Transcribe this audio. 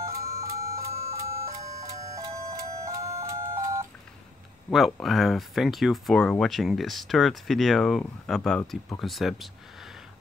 Well, thank you for watching this third video about the PocketStabs.